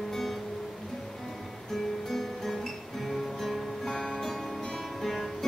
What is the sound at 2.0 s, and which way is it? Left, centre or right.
Music, centre.